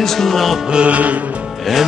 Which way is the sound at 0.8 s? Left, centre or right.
Right.